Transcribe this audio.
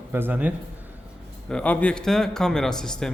Bəzənir. Obyektə kamera sistemi.